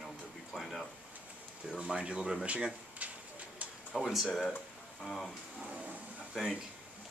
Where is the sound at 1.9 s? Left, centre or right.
Centre.